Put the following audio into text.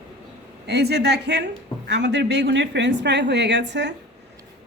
এই যে দেখেন, আমাদের বেগুনের ফ্রেঞ্চ ফ্রাই হয়ে গেছে।